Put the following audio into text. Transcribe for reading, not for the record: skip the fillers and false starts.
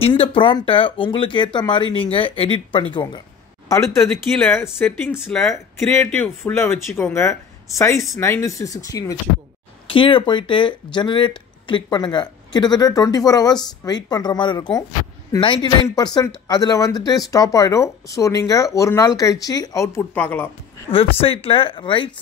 இந்த ப்ராம்ப்டை உங்களுக்கு ஏற்ற மாதிரி நீங்கள் எடிட் பண்ணிக்கோங்க. அடுத்தது கீழே செட்டிங்ஸில் கிரியேட்டிவ் ஃபுல்லாக வச்சுக்கோங்க. சைஸ் 9:16 வச்சுக்கோங்க. கீழே போயிட்டு ஜெனரேட் கிளிக் பண்ணுங்கள். கிட்டத்தட்ட 24 ஹவர்ஸ் வெயிட் பண்ணுற மாதிரி இருக்கும். 99% அதில் வந்துட்டு ஸ்டாப் ஆகிடும். ஸோ நீங்கள் ஒரு நாள் கழித்து அவுட்புட் பார்க்கலாம். வெப்சைட்டில் ரைட்ஸ்.